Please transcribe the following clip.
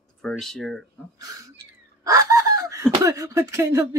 First year, huh? What kind of